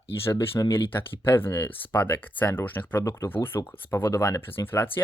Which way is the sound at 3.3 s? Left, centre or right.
Left.